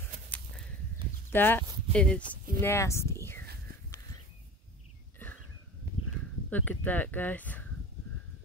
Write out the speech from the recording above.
That is nasty. Look at that, guys.